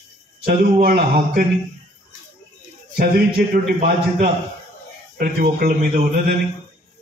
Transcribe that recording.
చదువు వాళ్ళ హక్కని, చదివించేటువంటి బాధ్యత ప్రతి ఒక్కళ్ళ మీద ఉన్నదని.